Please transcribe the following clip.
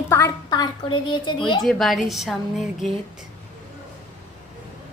পার পার করে দিয়েছে দিয়ে। ওই যে বাড়ির সামনের গেট।